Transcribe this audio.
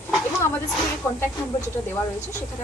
এবং আমাদের স্ক্রিনে কন্ট্যাক্ট নাম্বার যেটা দেওয়া রয়েছে সেখানে।